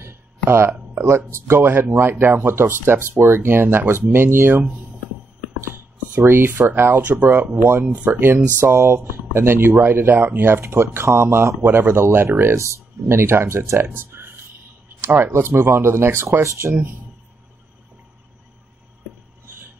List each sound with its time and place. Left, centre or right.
0.0 s a sound: right
0.7 s speech: right
1.1 s speech: right
1.6 s speech: right
6.2 s speech: right
7.8 s speech: right
8.2 s speech: right
8.7 s speech: right
9.8 s speech: right
10.4 s speech: right
12.5 s speech: right
15.0 s a sound: right
15.3 s speech: right